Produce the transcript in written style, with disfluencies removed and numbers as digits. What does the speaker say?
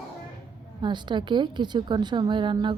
মাছটাকে কিছুক্ষণ সময় রান্না।